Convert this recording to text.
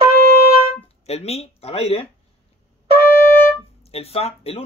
El Mi al aire. El Fa, el 1.